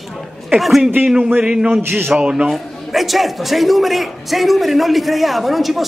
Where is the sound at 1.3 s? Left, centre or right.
Centre.